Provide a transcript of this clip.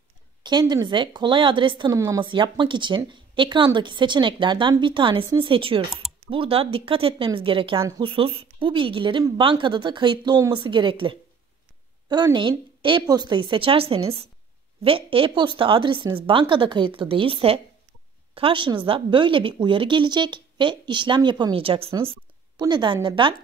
Kendimize kolay adres tanımlaması yapmak için ekrandaki seçeneklerden bir tanesini seçiyoruz. Burada dikkat etmemiz gereken husus, bu bilgilerin bankada da kayıtlı olması gerekli. Örneğin e-postayı seçerseniz ve e-posta adresiniz bankada kayıtlı değilse karşınıza böyle bir uyarı gelecek ve işlem yapamayacaksınız. Bu nedenle ben